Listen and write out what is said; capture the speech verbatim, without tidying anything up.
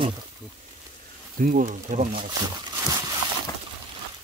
능버섯 대박 나갔어요.